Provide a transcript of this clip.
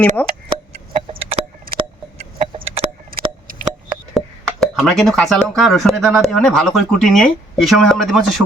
নিব। আমরা কিন্তু কাঁচা লঙ্কা রসুনের দানা দিয়ে ভালো করে কুটিয়ে নিয়ে এই সময় আমরা দিব হচ্ছে।